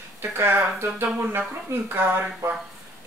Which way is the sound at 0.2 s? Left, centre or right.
Right.